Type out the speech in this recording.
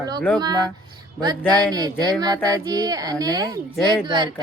બ્લોગમાં બધાને જય માતાજી અને જય દ્વારકા.